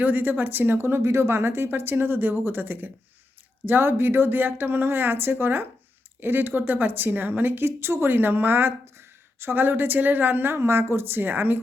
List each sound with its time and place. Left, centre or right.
0.0 s speech: right
0.8 s speech: right